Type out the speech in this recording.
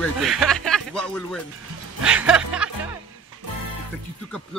Wait, wait. What will win? It's like you took a